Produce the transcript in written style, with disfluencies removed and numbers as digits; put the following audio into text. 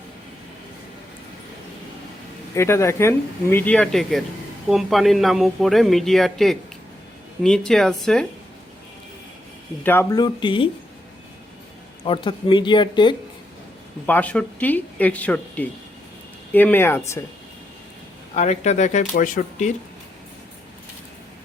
এটা দেখেন মিডিয়াটেকের, কোম্পানির নাম উপরে মিডিয়াটেক, নিচে আছে WT, অর্থাৎ মিডিয়াটেক 6261 MA আছে। আরেকটা দেখায় 65-র।